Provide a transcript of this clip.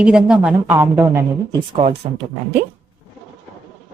ఈ విధంగా మనం ఆర్మ్ డౌన్ అనేది తీసుకోవాల్సి ఉంటుందండి.